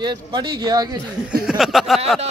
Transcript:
ये पढ़ ही गया कि जी।